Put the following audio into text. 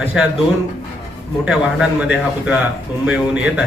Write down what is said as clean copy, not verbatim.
अशा दोन मोठ्या वाहनांमध्ये हा पुतळा मुंबईहून येत आहे.